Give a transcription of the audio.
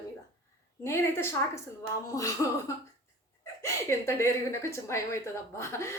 మీద. నేనైతే షాక్ అసలు, వామ్మో ఎంత డేరింగ్ ఉన్నా కొంచెం భయం అవుతుంది అబ్బా.